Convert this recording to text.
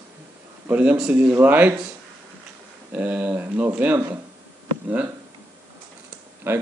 Por exemplo, você diz right 90, né? Aí